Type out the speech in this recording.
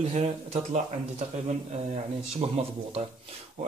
كلها تطلع عندي تقريبا يعني شبه مضبوطة.